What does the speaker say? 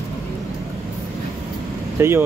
सही हो।